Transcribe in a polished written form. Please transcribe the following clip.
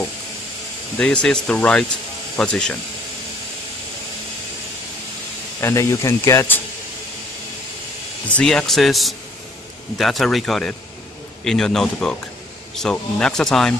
This is the right position. And then you can get Z-axis data recorded in your notebook. So next time.